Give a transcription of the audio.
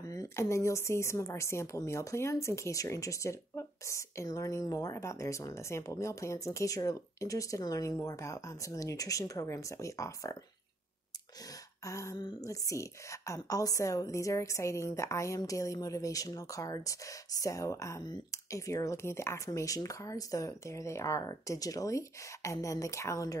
And then you'll see some of our sample meal plans in case you're interested in learning more about, there's one of the sample meal plans, in case you're interested in learning more about some of the nutrition programs that we offer. Let's see. Also, these are exciting, the I Am Daily Motivational cards. So if you're looking at the affirmation cards, there they are digitally, and then the calendar.